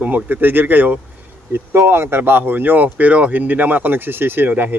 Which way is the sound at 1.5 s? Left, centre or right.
Right.